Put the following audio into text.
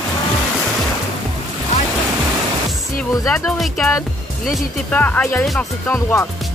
Si vous adorez Cannes, n'hésitez pas à y aller dans cet endroit.